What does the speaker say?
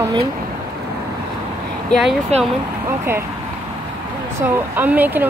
Filming. Yeah, you're filming. Okay. So I'm making a